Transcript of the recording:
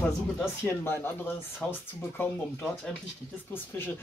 Versuche das hier in mein anderes Haus zu bekommen, um dort endlich die Diskusfische